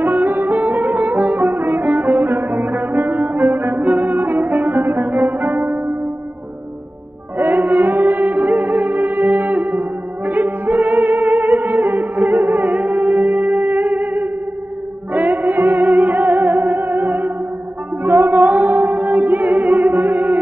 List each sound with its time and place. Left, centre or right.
0.0 s music: right
7.3 s music: right